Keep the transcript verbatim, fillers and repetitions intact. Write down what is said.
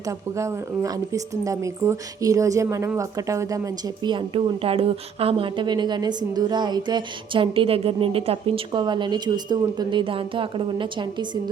తప్పుగా అనిపిస్తుందా మీకు? ఈరోజే మనం ఒక్కటవుదామని చెప్పి అంటూ ఉంటాడు. ఆ మాట వినగానే సింధూర అయితే చంటి దగ్గర నుండి తప్పించుకోవాలని చూస్తూ ఉంటుంది. దాంతో అక్కడ ఉన్న చంటి సింధూర.